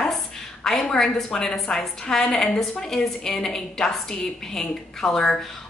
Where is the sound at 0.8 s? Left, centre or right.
Centre.